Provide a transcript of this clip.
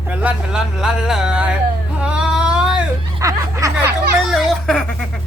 มันลั่นมันลั่นมันลั่นเลยเฮ้ยยังไงก็ไม่รู้